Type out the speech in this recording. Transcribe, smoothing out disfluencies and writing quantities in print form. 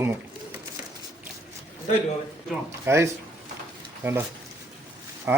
Guys, വേണ്ട.